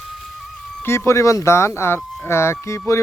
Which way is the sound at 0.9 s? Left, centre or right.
Left.